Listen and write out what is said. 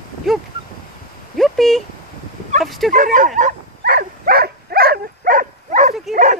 Joep. Joepie. Even een stukje rennen. Even een stukje rennen.